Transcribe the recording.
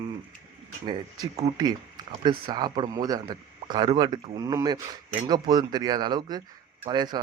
நெச்சி கூட்டி அப்படியே சாப்பிடும் போது அந்த கருவாட்டுக்கு இன்னுமே எங்கே போகுதுன்னு தெரியாத அளவுக்கு பழைய.